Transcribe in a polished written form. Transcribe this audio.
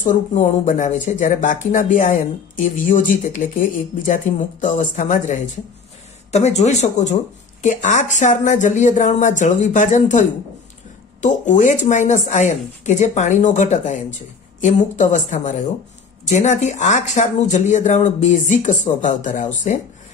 સ્વરૂપનું અણુ બનાવે છે, જ્યારે બાકીના બે આયન એ વિયોજિત એટલે કે એકબીજાથી મુક્ત અવસ્થામાં જ રહે છે. તમે જોઈ શકો છો કે આ ક્ષારના જલીય દ્રાવણમાં જળ વિભાજન થયું તો OH માઇનસ આયન, કે જે પાણીનો ઘટક આયન છે, એ મુક્ત અવસ્થામાં રહ્યો, જેનાથી આ ક્ષારનું જલીય દ્રાવણ બેઝિક સ્વભાવ ધરાવશે.